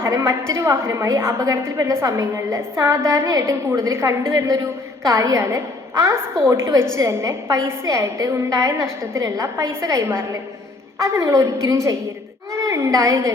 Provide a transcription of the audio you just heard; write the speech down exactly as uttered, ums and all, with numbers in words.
വാഹനം മറ്റൊരു വാഹനമായി അപകടത്തിൽപ്പെടുന്ന സമയങ്ങളിൽ സാധാരണയായിട്ടും കൂടുതൽ കണ്ടുവരുന്ന ഒരു കാര്യമാണ് ആ സ്പോട്ടിൽ വെച്ച് തന്നെ പൈസയായിട്ട് ഉണ്ടായ നഷ്ടത്തിനുള്ള പൈസ കൈമാറൽ. അത് നിങ്ങൾ ഒരിക്കലും ചെയ്യരുത്. അങ്ങനെ ഉണ്ടായി.